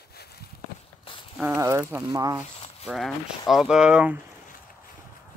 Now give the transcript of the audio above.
There's a moss branch, although.